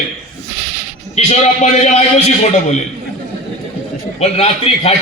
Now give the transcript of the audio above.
किशोरप्पा त्याच्या बायकोशी खोटं बोलेल, पण रात्री खाट.